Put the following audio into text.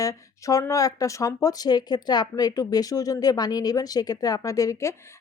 স্বর্ণ একটা সম্পদ, সেক্ষেত্রে আপনারা একটু বেশি ওজন দিয়ে বানিয়ে নেবেন, সেক্ষেত্রে আপনাদেরকে।